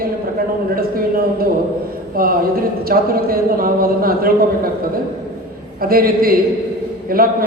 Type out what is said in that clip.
ಪ್ರಕರಣವನ್ನು ನಡೆಸ್ತೀವಿ ಅನ್ನೋ ಒಂದು ಇದರಿಂದ ಚಾತುರತೆಯಿಂದ ನಾವು ಅದನ್ನು ತಿಳ್ಕೊಬೇಕಾಗ್ತದೆ. ಅದೇ ರೀತಿ.